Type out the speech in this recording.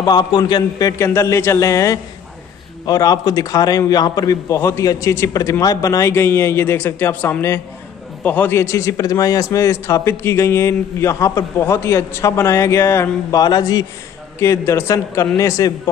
अब आपको उनके पेट के अंदर ले चल रहे हैं और आपको दिखा रहे हैं। यहाँ पर भी बहुत ही अच्छी अच्छी प्रतिमाएं बनाई गई हैं। ये देख सकते हैं आप सामने बहुत ही अच्छी अच्छी प्रतिमाएं इसमें स्थापित की गई हैं। यहाँ पर बहुत ही अच्छा बनाया गया है। हम बालाजी के दर्शन करने से।